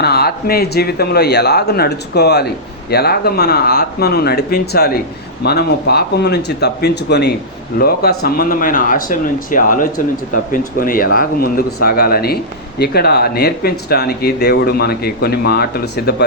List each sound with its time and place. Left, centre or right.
0.0 s speech: left